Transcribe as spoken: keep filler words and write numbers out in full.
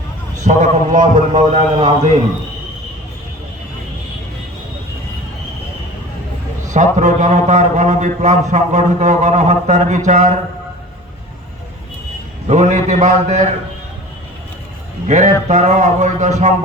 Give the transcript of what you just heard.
صدق الله المولانا العظيم। ছাত্র জনতার গণবিপ্লব সংগঠিত গণহত্যার বিচার, দুর্নীতিবাজদের গ্রেফতার ও অবৈধ।